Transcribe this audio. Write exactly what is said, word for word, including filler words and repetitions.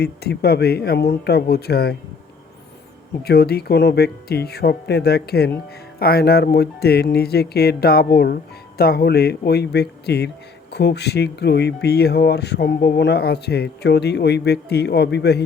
বৃদ্ধি পাবে এমনটা বোঝায়। যদি কোনো ব্যক্তি স্বপ্নে দেখেন আয়নার মধ্যে নিজেকে ডাবল, তাহলে ওই ব্যক্তির খুব শীঘ্রই বিয়ে হওয়ার সম্ভাবনা আছে, যদি ওই ব্যক্তি অবিবাহিত।